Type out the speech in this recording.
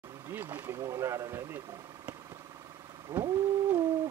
You did get me one out of there, didn't you? Ooh.